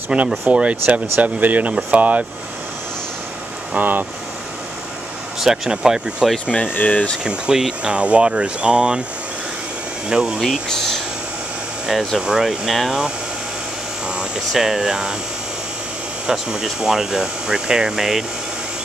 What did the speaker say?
Customer number 4877, video number 5. Section of pipe replacement is complete. Water is on. No leaks as of right now. Like I said, customer just wanted a repair made.